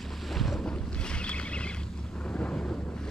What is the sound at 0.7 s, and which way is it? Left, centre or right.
Boat, left.